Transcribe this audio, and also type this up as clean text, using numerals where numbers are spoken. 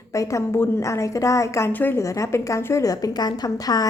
ไปทำบุญอะไรก็ได้ การช่วยเหลือนะ เป็นการช่วยเหลือเป็นการทำทาน